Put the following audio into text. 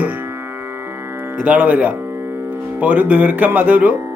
ഇതാണ് വരിക. അപ്പോൾ ഒരു ദീർഘം അതൊരു